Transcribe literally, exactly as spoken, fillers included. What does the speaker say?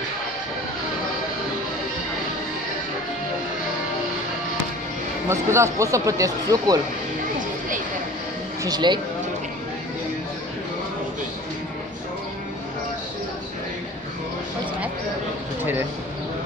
Mă scuzați, pot să plătesc sucul? cinci lei? Mulțumesc. Plăcere.